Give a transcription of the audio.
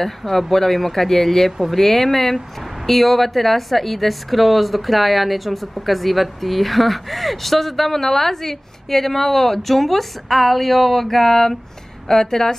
Boravimo kad je lijepo vrijeme. I ova terasa ide skroz do kraja, neću vam sad pokazivati što se tamo nalazi jer je malo džumbus, ali terasa.